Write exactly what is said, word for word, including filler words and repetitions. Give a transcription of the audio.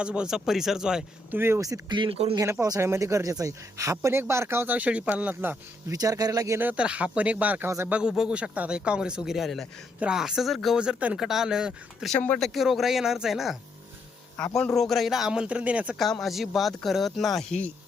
आजूबाजूचा परिसर जो आहे तो व्यवस्थित क्लीन करून घेणं पावसाळ्यामध्ये गरजेचं आहे. हा पण एक बारकावाचा शेळीपालनातला विचार करायला गेलं तर हा पण एक बारकावाचा आहे. बघू बघू शकता आता एक काँग्रेस वगैरे आलेला आहे. तर असं जर गवत जर तणकट आलं तर शंभर टक्के रोगराई येणारच आहे ना. आपण रोगराईला आमंत्रण देण्याचं काम अजिबात करत नाही.